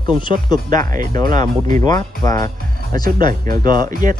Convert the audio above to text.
Công suất cực đại đó là 1000W và sức đẩy GXS.